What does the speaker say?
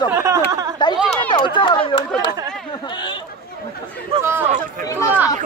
날 찍는데 어쩌라고 이런 표정.